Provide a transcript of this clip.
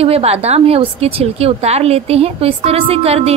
हुए बादाम है उसके छिलके उतार लेते हैं। तो इस तरह से कर देने।